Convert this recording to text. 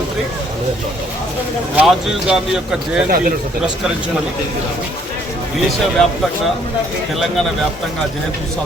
రాజీవ్ గాంధీ యొక్క జయంతి పురస్కరించుకొని దేశవ్యాప్తంగా, తెలంగాణ వ్యాప్తంగా జయంతి ఉత్సవాలు.